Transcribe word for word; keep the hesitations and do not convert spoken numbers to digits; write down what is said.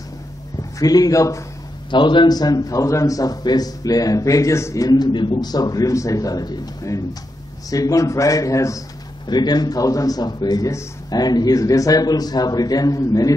Filling up thousands and thousands of pages in the books of dream psychology. And Sigmund Freud has written thousands of pages, and his disciples have written many.